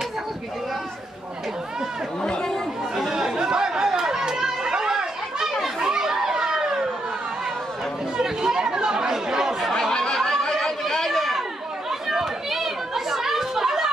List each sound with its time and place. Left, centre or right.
3.0 s chatter: centre
5.5 s children playing: centre
5.9 s children playing: centre
8.2 s chatter: centre
9.9 s snicker: centre
11.1 s chatter: centre